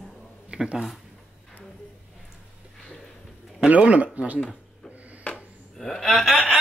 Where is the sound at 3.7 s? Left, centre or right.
Right.